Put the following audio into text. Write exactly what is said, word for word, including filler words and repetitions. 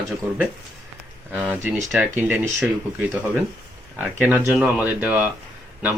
করবে। জিনিসটা কিনলে নিশ্চয়ই উপকৃত হবেন। আর কেনার জন্য আমাদের দেওয়া।